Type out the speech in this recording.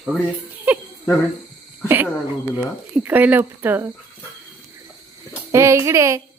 अगडी ये, अगडी. कसं काय गेलं? काय लपत हे इकडे.